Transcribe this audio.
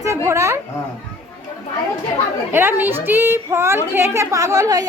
ঘোড়ার। এরা মিষ্টি ফল খেয়ে খেয়ে পাগল হয়ে।